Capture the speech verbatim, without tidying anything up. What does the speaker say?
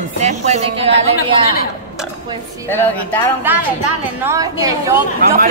Después de que ya le había... Pues sí. Te lo quitaron. Dale, dale, no, es que yo, yo